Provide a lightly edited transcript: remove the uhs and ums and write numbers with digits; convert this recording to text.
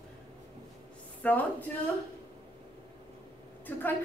So to conclude.